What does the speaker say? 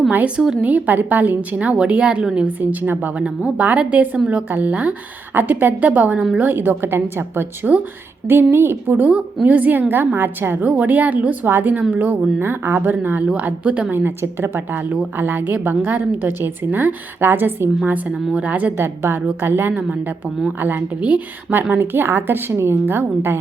మైసూర్ని పరిపాలించిన ఒడియార్లు నివసించిన భవనము. భారతదేశంలో కల్లా అతిపెద్ద భవనంలో ఇదొకటని చెప్పొచ్చు. దీన్ని ఇప్పుడు మ్యూజియంగా మార్చారు. ఒడియార్లు స్వాధీనంలో ఉన్న ఆభరణాలు, అద్భుతమైన చిత్రపటాలు, అలాగే బంగారంతో చేసిన రాజసింహాసనము, రాజదర్బారు, కళ్యాణ మండపము అలాంటివి మనకి ఆకర్షణీయంగా ఉంటాయి.